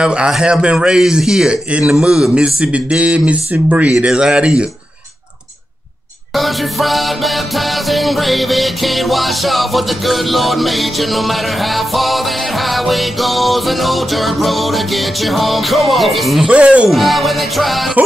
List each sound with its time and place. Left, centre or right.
0.0 s a man's voice: centre
3.9 s a man's voice: centre
6.3 s music: centre
16.4 s speech: centre
16.9 s music: centre